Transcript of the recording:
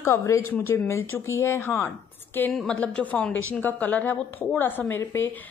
Coverage मुझे मिल चुकी है। हाँ, स्किन मतलब जो फाउंडेशन का कलर है वो थोड़ा सा मेरे पे